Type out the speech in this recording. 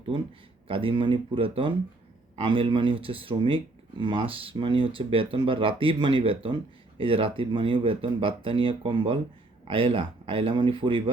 নতুন, কাদিম মানে পুরাতন, আমেল মানে হচ্ছে শ্রমিক, মাস মানে হচ্ছে বেতন বা রাতিব মানে বেতন, এই যে রাতিব মানেও বেতন, বাত্তানিয়া কম্বল, আয়েলা, আয়েলা মানে পরিবার।